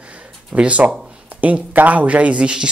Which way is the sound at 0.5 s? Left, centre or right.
Right.